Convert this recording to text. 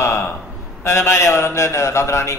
அந்த மாதிரி அவர் வந்து அந்த ராதாராணி.